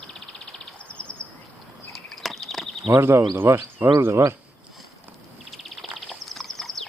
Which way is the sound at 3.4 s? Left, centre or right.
Right.